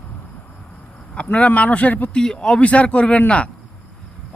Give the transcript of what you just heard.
আপনারা মানুষের প্রতি অবিচার করবেন না।